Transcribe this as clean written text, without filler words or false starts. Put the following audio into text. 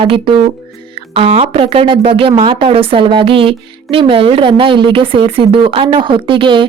ಆಗಿತ್ತು. ಆ ಪ್ರಕರಣದ ಬಗ್ಗೆ ಮಾತಾಡೋ ಸಲುವಾಗಿ ನಿಮ್ಮೆಲ್ಲರನ್ನ ಇಲ್ಲಿಗೆ ಸೇರಿಸಿದ್ದು ಅನ್ನೋ ಹೊತ್ತಿಗೆ.